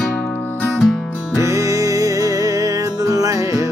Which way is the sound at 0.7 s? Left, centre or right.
Centre.